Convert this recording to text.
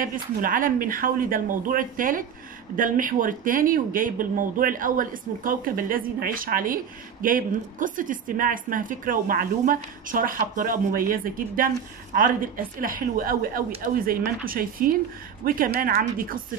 اسمه العالم من حولي، ده الموضوع الثالث، ده المحور الثاني. وجايب الموضوع الأول اسمه الكوكب الذي نعيش عليه، جايب قصة استماع اسمها فكرة ومعلومه، شرحها بطريقة مميزة جدا، عرض الأسئلة حلو قوي قوي قوي زي ما أنتم شايفين. وكمان عندي قصة.